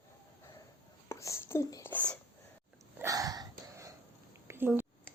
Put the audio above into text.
Burası da neresi? Birinci.